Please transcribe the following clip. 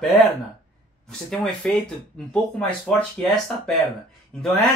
Perna, você tem um efeito um pouco mais forte que esta perna. Então